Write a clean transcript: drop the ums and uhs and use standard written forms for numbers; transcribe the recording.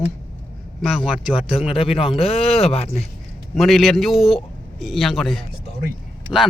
มาหอดจอดถึงแล้วเด้อพี่น้องเด้อบาดนี่มื้อนี้เรียนอยู่อิหยังก่อนนี่ สตอรี่ ลาน